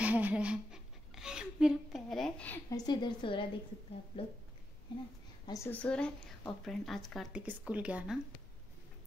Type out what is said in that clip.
पैर है, मेरा पैर है। हर्ष इधर सो रहा है, देख सकते हैं आप लोग, है ना। हर्ष सो रहा है। और फ्रेंड आज कार्तिक स्कूल गया ना।